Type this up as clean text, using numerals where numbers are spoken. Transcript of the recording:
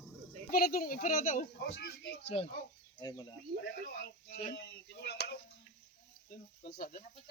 Pala itong iparada oh. Saan? Ay, malaki. Saan? Kalsada.